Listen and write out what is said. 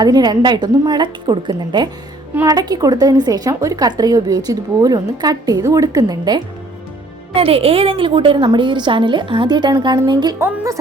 അതിന് രണ്ടായിട്ടൊന്ന് മടക്കി കൊടുക്കുന്നുണ്ട്. മടക്കി കൊടുത്തതിന് ശേഷം ഒരു കത്രിക ഉപയോഗിച്ച് ഇതുപോലെ ഒന്ന് കട്ട് ചെയ്ത് കൊടുക്കുന്നുണ്ട്. അതെ, ഏതെങ്കിലും കൂട്ടുകാർ നമ്മുടെ ഈ ഒരു ചാനൽ ആദ്യമായിട്ടാണ് കാണുന്നതെങ്കിൽ ഒന്ന്